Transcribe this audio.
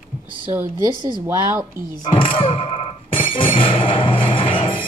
So this is WoW Easy.